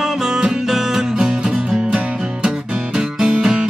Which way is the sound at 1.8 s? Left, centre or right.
Right.